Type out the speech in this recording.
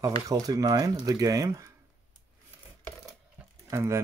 Of Occultic 9, the game. And then